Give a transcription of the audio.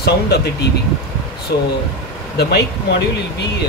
Sound of the TV. So the mic module will be